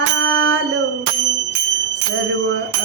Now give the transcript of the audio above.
आलो सर्व.